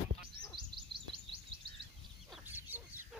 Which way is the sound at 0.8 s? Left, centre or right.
Centre.